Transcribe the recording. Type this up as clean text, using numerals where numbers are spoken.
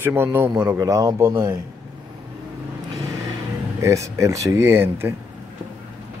Próximo número que le vamos a poner es el siguiente.